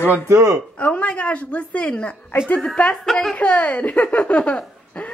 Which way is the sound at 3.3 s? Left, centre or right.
Centre.